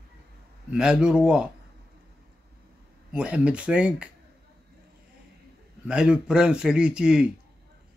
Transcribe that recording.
مع le roi محمد cinq، مع le prince héritier.